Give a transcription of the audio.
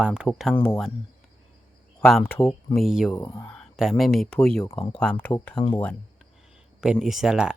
ความทุกข์ทั้งมวล ความทุกข์มีอยู่ แต่ไม่มีผู้อยู่ของความทุกข์ทั้งมวล เป็นอิสระ